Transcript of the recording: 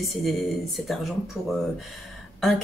Cet argent pour un